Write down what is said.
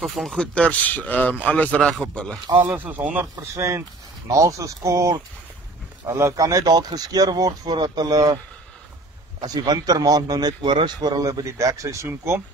Van goeters, alles reg op hulle. Alles is 100%, naels is kort. Hulle kan net dalk geskeer word voordat hulle, as die wintermaand nou net oor is, voor hulle by die dekseisoen kom.